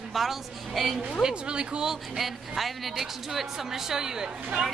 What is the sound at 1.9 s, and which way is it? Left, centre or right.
A woman's voice, centre.